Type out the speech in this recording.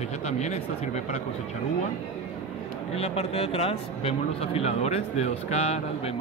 También esta sirve para cosechar uva. En la parte de atrás vemos los afiladores de dos caras, vemos.